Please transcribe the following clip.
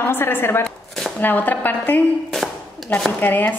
Vamos a reservar la otra parte, la picaré.